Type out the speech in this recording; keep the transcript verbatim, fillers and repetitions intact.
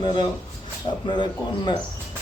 আপনারা আপনারা কন্যা।